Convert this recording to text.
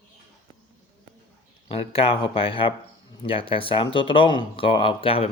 มา9เข้าไปครับ อยากแตก3ตัวตรงก็เอา9ไป